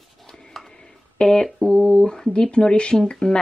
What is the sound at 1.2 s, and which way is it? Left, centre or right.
Speech, centre.